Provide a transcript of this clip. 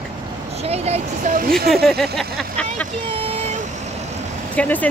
Shout out to Zoe. Thank you. Getting us in.